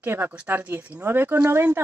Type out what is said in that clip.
que va a costar 19,90.